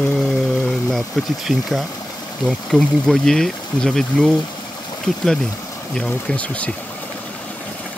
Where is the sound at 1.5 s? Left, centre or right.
Centre.